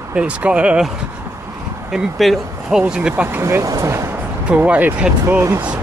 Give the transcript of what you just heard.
It's got inbuilt holes in the back of it for wired headphones.